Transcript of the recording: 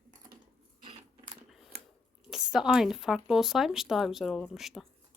İkisi de aynı. Farklı olsaymış daha güzel olurmuştu.